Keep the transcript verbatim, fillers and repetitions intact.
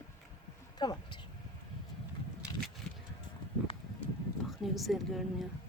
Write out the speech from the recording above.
Tamamdır. Bak ne güzel görünüyor.